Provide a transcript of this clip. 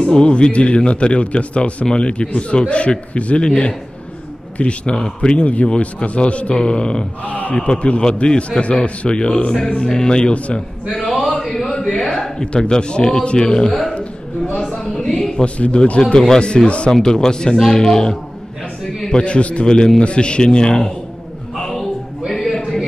Увидели, на тарелке остался маленький кусочек зелени. Кришна принял его и сказал, что... И попил воды, и сказал: все, я наелся. И тогда все эти последователи Дурвасы и сам Дурваса, они почувствовали насыщение.